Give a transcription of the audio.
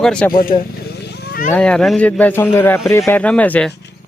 કરશે પોતે. ને અહીંયા રણજીતભાઈ સુંદર ફ્રી ફાયર રમે છે.